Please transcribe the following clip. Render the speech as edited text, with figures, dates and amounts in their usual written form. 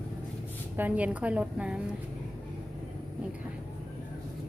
ตอนเย็นค่อยรดน้ำนะ นี่ค่ะ